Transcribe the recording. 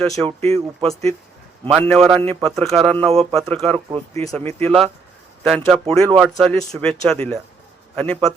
शेवटी उपस्थित मान्यवरांनी पत्रकारांना व पत्रकार कृती समितीला त्यांच्या पुढील वाटचालीस शुभेच्छा दिल्या आणि.